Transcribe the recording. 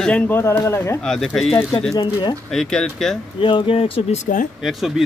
Design बहुत अलग अलग है। दिखाइए इस टाइप का डिजाइन भी है। ये क्या रेट का है? ये हो गया 120 का है। 120।